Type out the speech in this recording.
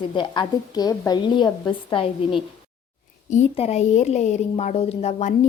ಅದಕ್ಕೆ ಬಳ್ಳಿ ಹಬ್ಬಿಸ್ತಾ ಇದ್ದೀನಿ. ಈ ಥರ ಏರ್ ಲೇಯರಿಂಗ್ ಮಾಡೋದ್ರಿಂದ 1.